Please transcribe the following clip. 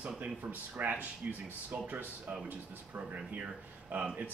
Something from scratch using Sculptris, which is this program here. It's